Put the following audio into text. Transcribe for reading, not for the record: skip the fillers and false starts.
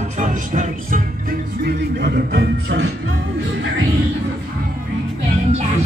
Something's really got a.